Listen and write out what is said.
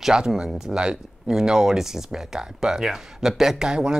Judgment, like you know this is bad guy, but the bad guy want.